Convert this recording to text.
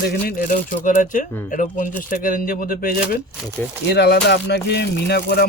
দেখে নিন, এটাও চোকার আছে, এটাও 50 টাকা রেঞ্জের মধ্যে পেয়ে যাবেন। এর আলাদা আপনাকে মিনা করা।